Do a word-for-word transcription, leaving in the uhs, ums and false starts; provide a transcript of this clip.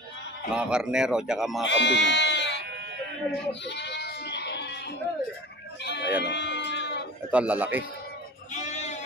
Mga karnero, tsaka mga kambing. Ayan o. Ito, ang lalaki.